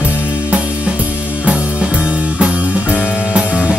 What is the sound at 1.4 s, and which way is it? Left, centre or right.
Music, right.